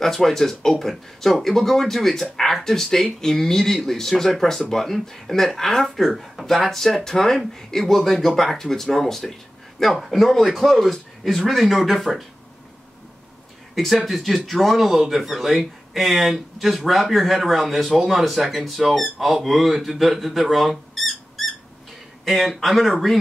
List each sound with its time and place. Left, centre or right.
0.0 s speech: centre
13.7 s speech: centre